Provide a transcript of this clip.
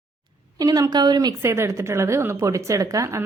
ഇനി നമുക്ക് ആ ഒരു മിക്സ് ചെയ്തെടുത്തിട്ടുള്ളത് ഒന്ന് പൊടിച്ചെടുക്കാം.